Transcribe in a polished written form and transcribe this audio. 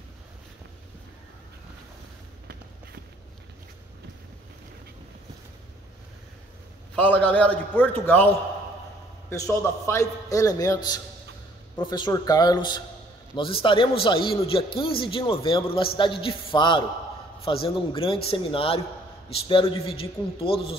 Fala galera de Portugal, pessoal da Five Elements, professor Carlos. Nós estaremos aí no dia 15 de novembro na cidade de Faro, fazendo um grande seminário. Espero dividir com todos os